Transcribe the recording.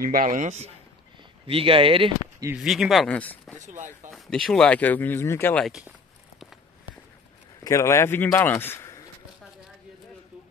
Em balanço, viga aérea e viga em balanço. Deixa o like, fala. Deixa o like, os meninos querem like. Aquela lá é a viga em balanço.